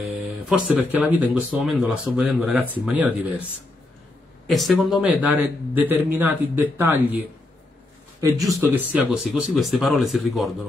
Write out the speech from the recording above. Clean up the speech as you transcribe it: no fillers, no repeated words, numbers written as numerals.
Forse perché la vita in questo momento la sto vedendo, ragazzi, in maniera diversa. E secondo me dare determinati dettagli è giusto che sia così, così queste parole si ricordano.